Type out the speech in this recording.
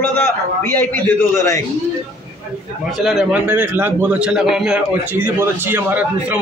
थोड़ा सा VIP दे दो ज़रा एक। माशाल्लाह रहमान भाई का अखलाक बहुत अच्छा लगा हमें और चीज़ें बहुत अच्छी है। हमारा दूसरा।